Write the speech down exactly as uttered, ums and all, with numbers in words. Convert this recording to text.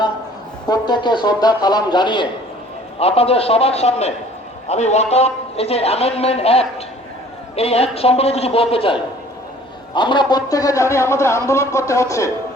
প্রত্যেককে শ্রদ্ধা সালাম জানিয়ে আপনাদের সবার সামনে আমি ওয়াকফ এই যে অ্যামেন্ডমেন্ট অ্যাক্ট, এই অ্যাক্ট সম্পর্কে কিছু বলতে চাই। আমরা প্রত্যেকে জানি আমাদের আন্দোলন করতে হচ্ছে।